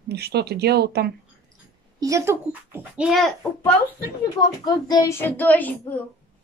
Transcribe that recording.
И что ты делал там? Я упал с турников, когда еще дождь был.